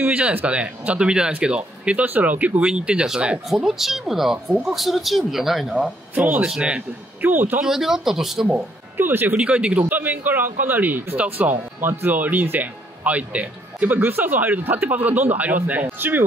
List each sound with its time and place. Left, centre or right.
0.0 s a man's voice: right; by 5.8 s centre
6.1 s a man's voice: right
7.6 s speech: centre
8.5 s speech: right
9.4 s a man's voice: centre